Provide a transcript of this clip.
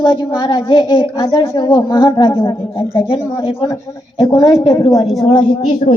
शिवाजी महाराज हे एक आदर्श व महान राजे होते. त्यांचा जन्म 19 फेब्रुवारी 1630 रोजी.